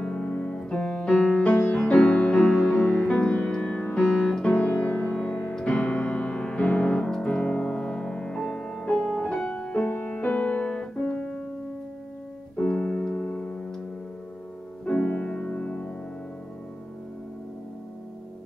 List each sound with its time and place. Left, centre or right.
0.0 s piano: centre
1.2 s music: left
5.9 s piano: left
7.6 s music: centre
9.8 s music: left; by 11.4 s centre
12.5 s keyboard: centre
14.9 s music: centre